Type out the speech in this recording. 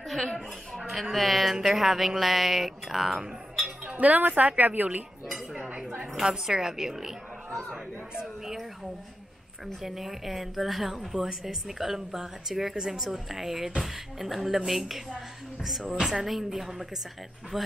And then they're having like, Dylan, what's that? Ravioli? Lobster ravioli. So we are home from dinner and wala na akong boses. Hindi ko alam bakit. Siguro because I'm so tired and ang lamig. So sana hindi ako magkasakit. But